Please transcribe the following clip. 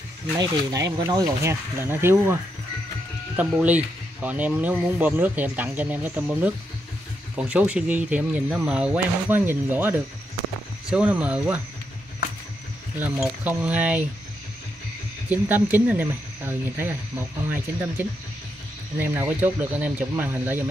Mấy thì nãy em có nói rồi ha, là nó thiếu tâm bô ly. Còn anh em nếu muốn bơm nước thì em tặng cho anh em cái tâm bơm nước. Còn số seri thì em nhìn nó mờ quá, em không có nhìn rõ được, số nó mờ quá. Là 102989 anh em ơi. Nhìn thấy rồi, 102989. Anh em nào có chốt được anh em chụp màn hình lại giùm.